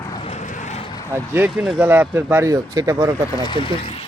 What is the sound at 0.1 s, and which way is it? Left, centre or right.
Vehicle, left.